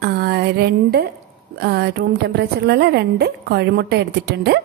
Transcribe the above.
രണ്ട് റൂം ടെമ്പറേച്ചറിലുള്ള 2 കോഴിമുട്ട എടുത്തിട്ടുണ്ട്.